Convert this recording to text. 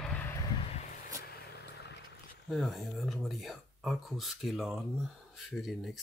Ja, hier werden schon mal die Akkus geladen für die nächste.